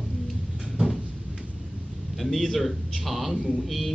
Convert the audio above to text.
And these are 长母音.